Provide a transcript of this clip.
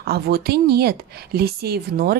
А вот и нет, лисей в норке.